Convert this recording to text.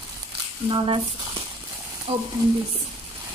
Now let's open this.